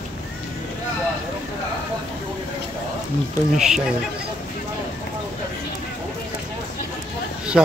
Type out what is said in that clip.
Не помещается. Вся.